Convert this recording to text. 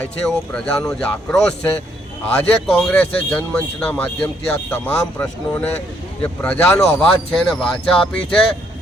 છે એવો પ્રજાનો જે આક્રોશ છે. આજે કોંગ્રેસે જનમંચના માધ્યમથી આ તમામ પ્રશ્નોને, જે પ્રજાનો અવાજ છે એને વાચા આપી છે.